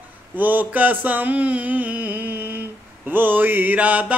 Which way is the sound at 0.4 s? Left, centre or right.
Right.